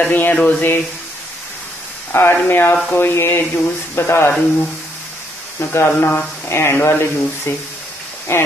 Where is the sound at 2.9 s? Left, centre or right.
Left.